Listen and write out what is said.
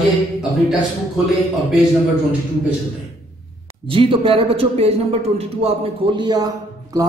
अपनी text book खोलें और पेज नंबर 22 पे चलते हैं। जी तो प्यारे बच्चों, पेज नंबर 22 आपने खोल लिया। क्लास।